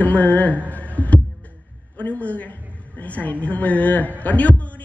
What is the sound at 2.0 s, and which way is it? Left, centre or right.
A woman's voice, left.